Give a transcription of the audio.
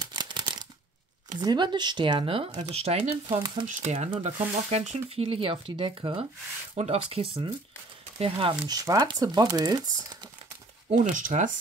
Silberne Sterne, also Steine in Form von Sternen. Und da kommen auch ganz schön viele hier auf die Decke und aufs Kissen. Wir haben schwarze Bobbles ohne Strass.